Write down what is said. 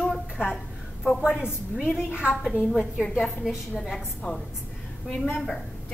Shortcut for what is really happening with your definition of exponents. Remember,